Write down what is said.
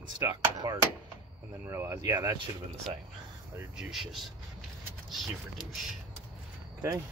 Stuck apart and then realized, yeah, that should have been the same. They're douches. Super douche. Okay.